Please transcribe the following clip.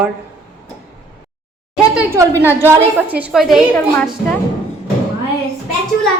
তুই চলবি না, জলই করছিস। কই দেই তোর মাছটা। স্প্যাচুলা।